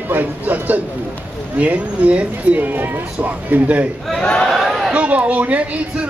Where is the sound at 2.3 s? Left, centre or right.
Right.